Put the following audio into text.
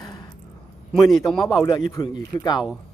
มื้อนี้ต้องมาเว้าเรื่องอีผึ้งอีกคือเก่า